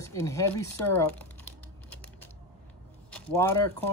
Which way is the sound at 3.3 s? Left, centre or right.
Centre.